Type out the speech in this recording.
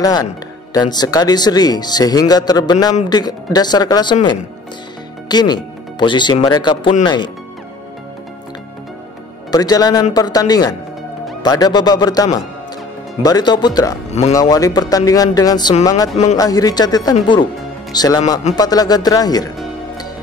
Kekalahan dan sekali seri sehingga terbenam di dasar klasemen. Kini posisi mereka pun naik. Perjalanan pertandingan pada babak pertama, Barito Putera mengawali pertandingan dengan semangat mengakhiri catatan buruk selama 4 laga terakhir.